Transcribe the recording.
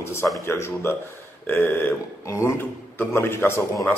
Você sabe que ajuda muito, tanto na medicação como na